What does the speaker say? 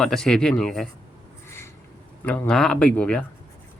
10ဖြစ်နေတယ်နော်9အပိတ်ပေါ့ဗျာ။